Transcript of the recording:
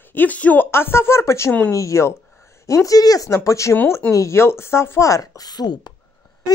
И все. А Сафар почему не ел? Интересно, почему не ел Сафар суп?